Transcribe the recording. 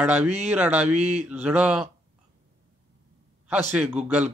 رړوي رړوي زړه هسې ګوګل.